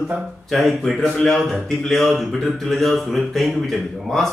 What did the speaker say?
चाहे इक्वेटर पर ले आओ, धरती पर ले आओ, जुपिटर पर चले जाओ, सूरज कहीं पे भी चले जाओ, मास।